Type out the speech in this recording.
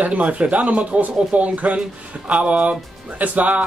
Hätte man vielleicht da nochmal draus aufbauen können, aber es war